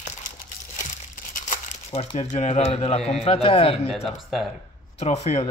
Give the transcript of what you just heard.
Quartier generale della Confraternita. Trofeo.